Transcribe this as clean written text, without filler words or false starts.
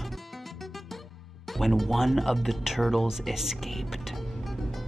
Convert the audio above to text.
When one of the turtles escaped.